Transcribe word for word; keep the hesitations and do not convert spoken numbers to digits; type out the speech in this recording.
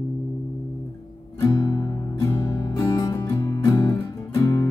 (no speech)